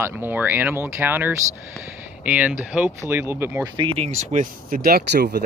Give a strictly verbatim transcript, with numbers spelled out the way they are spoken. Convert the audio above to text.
More animal encounters and hopefully a little bit more feedings with the ducks over there.